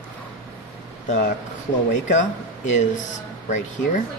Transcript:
The cloaca is right here.